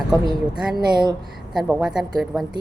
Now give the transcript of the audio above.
ก็มีอยู่ท่านหนึ่งท่านบอกว่าท่านเกิดวันที่